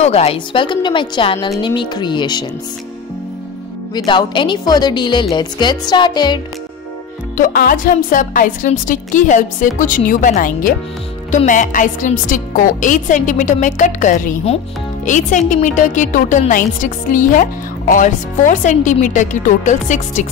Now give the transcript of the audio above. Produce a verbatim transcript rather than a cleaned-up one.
Hello guys, welcome to my channel Nimi Creations. Without any further delay, let's get started. तो आज हम सब ice cream stick की help से कुछ न्यू बनाएंगे। तो मैं ice cream stick को आठ सेंटीमीटर में कट कर रही हूँ। आठ सेंटीमीटर की total nine sticks ली है और चार सेंटीमीटर की total six sticks.